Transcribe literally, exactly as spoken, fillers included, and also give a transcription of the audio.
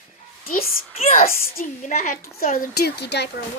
Disgusting! And I had to throw the dookie diaper away.